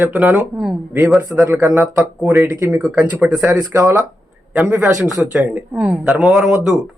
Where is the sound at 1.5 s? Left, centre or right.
Right.